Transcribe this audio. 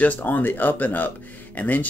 Just on the up and up. And then